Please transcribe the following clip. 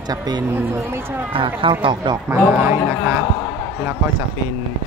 จะเป็น ข้าวตอกดอกไม้นะคะ แล้วก็จะเป็น